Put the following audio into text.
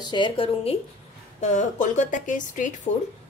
Share करूंगी कोलकाता के street food.